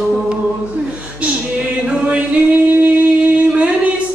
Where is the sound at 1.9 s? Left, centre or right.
Right.